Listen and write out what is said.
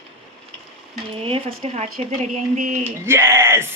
ఏ first heart shape ready అయింది. Yes.